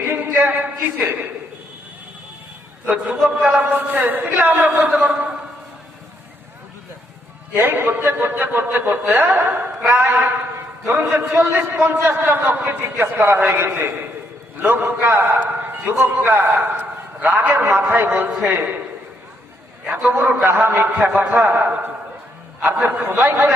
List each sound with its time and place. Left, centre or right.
0.0 s a sound: right
0.9 s speech: right
2.8 s a man's voice: centre
3.6 s speech: right
4.9 s a man's voice: centre
7.5 s a man's voice: right
19.9 s speech: right
22.6 s a man's voice: centre
23.2 s speech: right